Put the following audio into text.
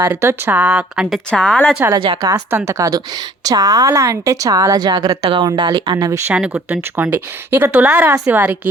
వారితో అంటే చాలా చాలా కాస్తంత కాదు, చాలా అంటే చాలా జాగ్రత్తగా ఉండాలి అన్న విషయాన్ని గుర్తుంచుకోండి. ఇక తులారాశి వారికి.